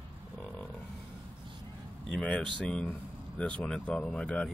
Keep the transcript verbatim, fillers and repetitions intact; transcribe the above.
Uh, you may have seen this one and thought, oh my God,